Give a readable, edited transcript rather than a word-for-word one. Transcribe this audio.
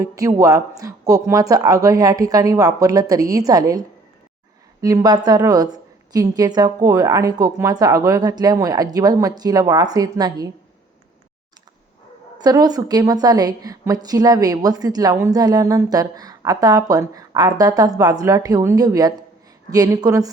किंवा कोकमाचं आगळ ह्या ठिकाणी वापरलं तरीही चालेल. लिंबाचा रस, चिंचेचा कोळ आणि कोकमाचा आगळ घातल्यामुळे अजिबात मच्छीला वास येत नाही. सर्व सुके मसाले मच्छीला व्यवस्थित लावून झाल्यानंतर आता आपण अर्धा तास बाजूला ठेवून घेऊयात, जेणेकरून.